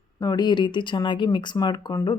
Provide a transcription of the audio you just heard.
ನೋಡಿ, ಈ ರೀತಿ ಚೆನ್ನಾಗಿ ಮಿಕ್ಸ್ ಮಾಡಿಕೊಂಡು.